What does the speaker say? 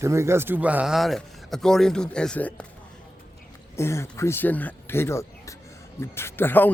Dhamekha Stupa ဟာတဲ့ according to as Christian date of